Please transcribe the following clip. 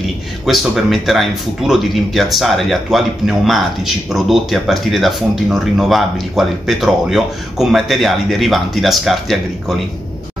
Questo permetterà in futuro di rimpiazzare gli attuali pneumatici prodotti a partire da fonti non rinnovabili quali il petrolio con materiali derivanti da scarti agricoli.